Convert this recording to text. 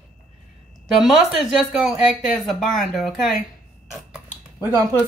The mustard's just going to act as a binder, okay? We're going to put